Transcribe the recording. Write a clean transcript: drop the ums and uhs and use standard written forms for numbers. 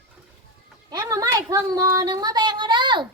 แกงมาไม่เครื่องหม้อหนึ่งมาแบ่งเอาเด้อ